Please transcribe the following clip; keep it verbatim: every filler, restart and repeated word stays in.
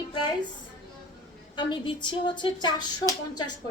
Price আমি দিচ্ছি হচ্ছে চারশো পঞ্চাশ করে।